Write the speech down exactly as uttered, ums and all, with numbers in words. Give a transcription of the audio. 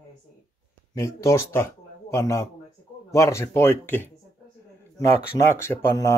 Niin tosta pannaan varsi poikki, naks naks ja pannaan.